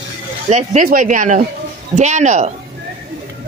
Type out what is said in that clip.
Let's this way, Vanna. Vanna.